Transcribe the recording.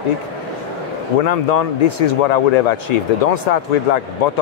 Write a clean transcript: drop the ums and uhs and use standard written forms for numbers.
When I'm done, this is what I would have achieved. Don't start with like bottom.